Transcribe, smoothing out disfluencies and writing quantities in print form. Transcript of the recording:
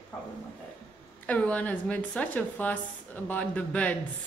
problem with it. Everyone has made such a fuss about the beds.